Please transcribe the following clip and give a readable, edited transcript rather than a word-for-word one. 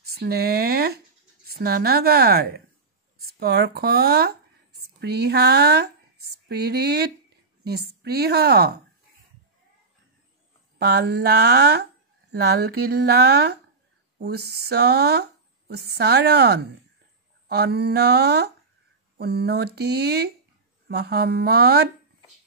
স্নেহ, স্নানাগাৰ। স্পৰ্শ, স্পৃহা, স্পিৰিট, নিস্পৃহ। পাল্লা, লালকিল্লা। উচ্চ, উচ্চাৰণ। অন্ন, উন্নতি। মহম্মদ।